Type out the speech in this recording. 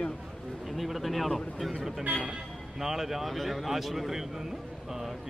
ഇന്ന് ഇവിടെ തന്നെയാണോ? ഇന്നിവിടെ തന്നെയാണ്. നാളെ രാവിലെ ആശുപത്രിയിൽ നിന്ന്.